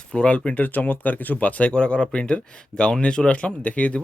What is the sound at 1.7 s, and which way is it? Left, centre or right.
Speech, centre.